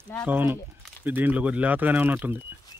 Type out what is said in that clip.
అవును, దీంట్లో కొద్ది లేతగానే ఉన్నట్టుంది.